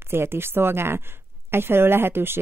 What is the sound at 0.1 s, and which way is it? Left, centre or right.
Speech, right.